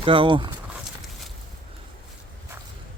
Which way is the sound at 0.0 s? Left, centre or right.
Right.